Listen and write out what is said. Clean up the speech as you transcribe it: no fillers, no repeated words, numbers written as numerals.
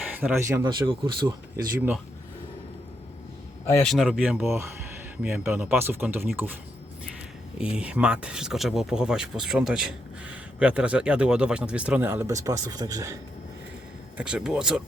Na razie nie mam dalszego kursu, jest zimno. A ja się narobiłem, bo miałem pełno pasów, kątowników i mat. Wszystko trzeba było pochować, posprzątać. Bo ja teraz jadę ładować na dwie strony, ale bez pasów, także było co.